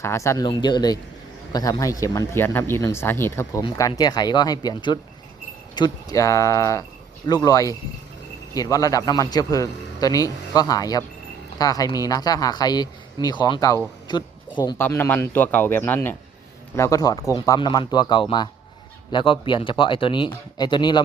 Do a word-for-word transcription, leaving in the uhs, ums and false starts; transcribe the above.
ขาสั้นลงเยอะเลย ก็ทำให้เข็มมันเพี้ยนครับอีกหนึ่งสาเหตุครับผมการแก้ไขก็ให้เปลี่ยนชุด ชุด ลูกลอย เกจวัดระดับน้ำมันเชื้อเพลิง ตัวนี้ก็หายครับ ถ้าใครมีนะ ถ้าหากใครมีของเก่าชุดโครงปั๊มน้ำมันตัวเก่าแบบนั้นเนี่ย เราก็ถอดโครงปั๊มน้ำมันตัวเก่ามา แล้วก็เปลี่ยนเฉพาะไอ้ตัวนี้ไอ้ตัวนี้เรา